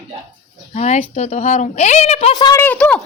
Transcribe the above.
હાશ તો સારું. એને પસાડી તું.